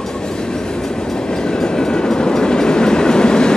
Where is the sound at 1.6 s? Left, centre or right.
Centre.